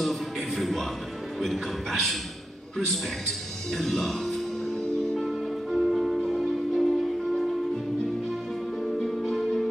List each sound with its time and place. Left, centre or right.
0.0 s a sound: centre
1.4 s a man's voice: centre
2.8 s music: centre
8.8 s music: centre